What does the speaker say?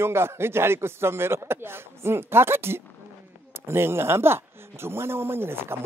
Nga nkyali ku ssomero. Kaakati neŋŋamba nti omwana wa mwannyinaze.